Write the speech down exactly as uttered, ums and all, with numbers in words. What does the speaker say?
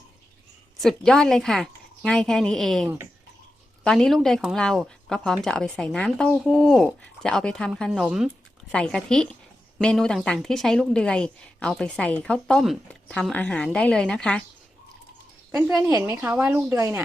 สุดยอดเลยค่ะ ง่ายแค่นี้เอง ตอนนี้ลูกเดือยของเราก็พร้อมจะเอาไปใส่น้ำเต้าหู้ จะเอาไปทำขนม ใส่กะทิ เมนูต่างๆที่ใช้ลูกเดือย เอาไปใส่ข้าวต้มทำอาหารได้เลยนะคะ เพื่อนๆเห็นไหมคะว่าลูกเดือยเนี่ย